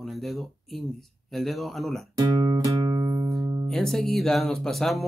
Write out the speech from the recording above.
Con el dedo índice, el dedo anular. Enseguida nos pasamos.